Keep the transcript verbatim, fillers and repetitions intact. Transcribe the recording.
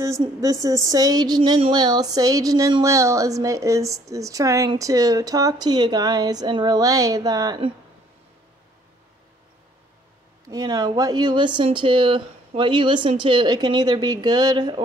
This is Sage Ninlil. Sage Ninlil is is is trying to talk to you guys and relay that, you know, what you listen to, what you listen to, it can either be good